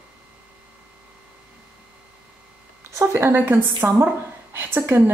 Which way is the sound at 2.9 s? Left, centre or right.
Right.